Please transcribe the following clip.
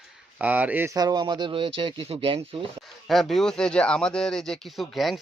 আর এছাড়াও আমাদের রয়েছে কিছু গ্যাং সুইচ। হ্যাঁ ভিউস, এই যে আমাদের এই যে কিছু গ্যাং।